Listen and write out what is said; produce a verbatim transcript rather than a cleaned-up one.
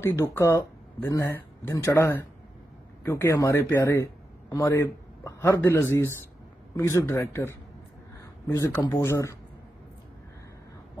ही दुख का दिन है, दिन चढ़ा है, क्योंकि हमारे प्यारे, हमारे हर दिल अजीज music director, music composer.